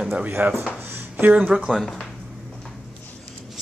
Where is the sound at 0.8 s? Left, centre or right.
Right.